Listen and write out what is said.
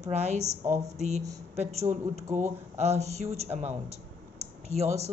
Price of the petrol would go a huge amount. He also